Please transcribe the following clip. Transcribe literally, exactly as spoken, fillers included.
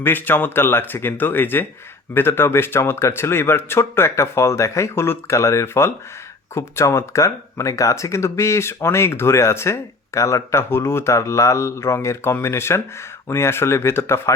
বেশ চমৎকার লাগছে কিন্তু, এই যে ভেতরটাও বেশ চমৎকার ছিল। এবার ছোট্ট একটা ফল দেখাই, হলুদ কালারের ফল, খুব চমৎকার। মানে গাছে কিন্তু বেশ অনেক ধরে আছে, কালারটা হলুদ আর লাল রঙের কম্বিনেশন। উনি আসলে ভেতরটা।